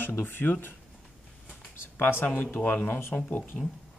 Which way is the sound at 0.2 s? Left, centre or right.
Left.